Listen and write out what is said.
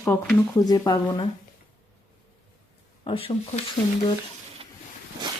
কখনো খুঁজে পাবো না। অসংখ্য সুন্দর।